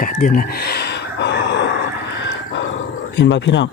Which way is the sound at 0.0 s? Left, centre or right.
Left.